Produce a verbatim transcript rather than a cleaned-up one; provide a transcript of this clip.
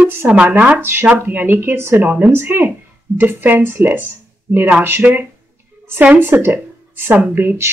समानार्थ शब्द यानी कि सिनोनिम्स हैं। डिफेंसलेस निराश्रय, सेंसिटिव संवेदनशील।